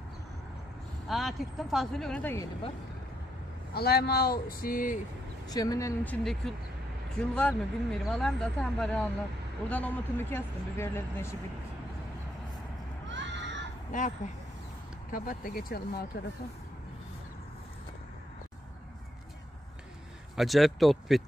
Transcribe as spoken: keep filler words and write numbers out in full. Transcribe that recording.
Aa, tiktim fasulye onu da yedi bak. Alayım o şey şöminenin içinde kül, kül var mı bilmiyorum. Alayım da atayım bari anlar. Oradan umutumu kestim. Biberlerin işi bitti. Ne yapayım? Kapat da geçelim o tarafa. Acayip de ot bitti.